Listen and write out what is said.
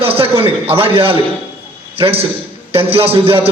వస్తాయి కొన్ని, అవాయిడ్ చేయాలి. Friends, 10th class విద్యార్థులు.